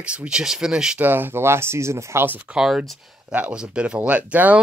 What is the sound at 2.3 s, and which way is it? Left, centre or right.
Speech, right.